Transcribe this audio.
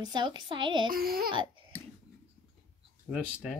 I'm so excited. Those stay.